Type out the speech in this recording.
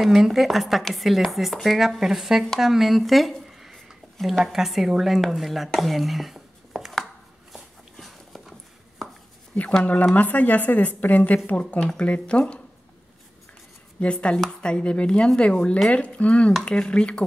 Hasta que se les despega perfectamente de la cacerola en donde la tienen. Y cuando la masa ya se desprende por completo, ya está lista y deberían de oler, qué rico.